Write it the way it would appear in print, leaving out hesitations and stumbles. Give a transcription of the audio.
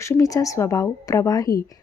लक्ष्मीचा स्वभाव प्रवाही.